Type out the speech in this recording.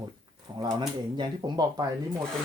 ของเรานั่นเอง อย่างที่ผมบอกไปรีโมทตัว